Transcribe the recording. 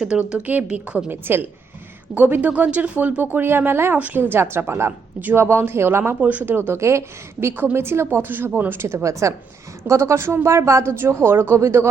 উদ্যোগে বিক্ষোভ মিছিল। গোবিন্দগঞ্জের ফুলপুকুরিয়া মেলায় অশ্লীল যাত্রাপালা, জুয়া বন্ধে ওলামা পরিষদের উদ্যোগে বিক্ষোভ মিছিল ও পথসভা অনুষ্ঠিত হয়েছে। গতকাল সোমবার বাদ জোহর।